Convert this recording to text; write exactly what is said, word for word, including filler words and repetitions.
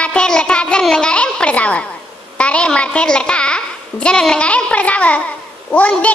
माथेर लठा जन नंगाळे पड जावं, तारे माथेर लटा जन नंगाळे पड जावं, ओन.